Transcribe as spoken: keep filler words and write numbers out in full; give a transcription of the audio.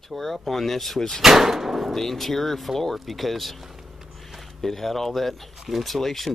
Tore up on this was the interior floor because it had all that insulation.